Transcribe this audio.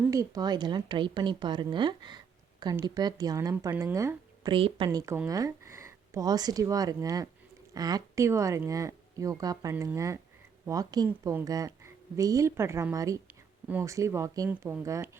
கண்டிப்பாக இதெல்லாம் ட்ரை பண்ணி பாருங்கள். கண்டிப்பாக தியானம் பண்ணுங்கள், ப்ரே பண்ணிக்கோங்க, பாசிட்டிவாக இருங்க, ஆக்டிவாக இருங்க, யோகா பண்ணுங்கள், வாக்கிங் போங்க, வெயில் படுற மாதிரி மோஸ்ட்லி வாக்கிங் போங்க.